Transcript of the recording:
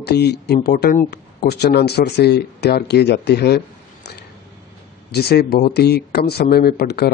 ही important question answer से तैयार किए जाते हैं, जिसे बहुत ही कम समय में पढ़कर।